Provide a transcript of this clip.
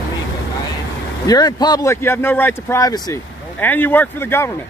You're in public. You have no right to privacy. And you work for the government.